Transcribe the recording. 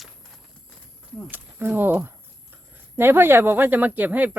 โอ้โห ไหนพ่อใหญ่บอกว่าจะมาเก็บให้